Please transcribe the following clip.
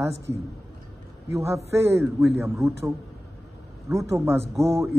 Asking, you have failed, William Ruto. Ruto must go.